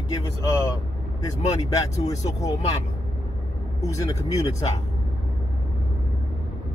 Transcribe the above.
Give his money back to his so-called mama, who's in the community.